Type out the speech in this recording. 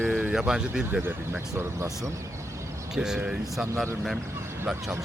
Yabancı dil de bilmek zorundasın. Kesin. İnsanlar memnunla.